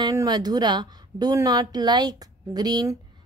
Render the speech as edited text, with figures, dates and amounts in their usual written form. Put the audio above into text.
And Madhura do not like green.